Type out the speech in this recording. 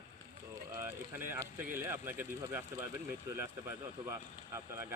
তো এখানে আসতে গেলে আপনাকে দুইভাবে আসতে পারবেন, মেট্রো রেলে আসতে পারবেন অথবা আপনারা।